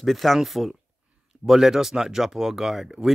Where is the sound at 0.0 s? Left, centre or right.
Centre.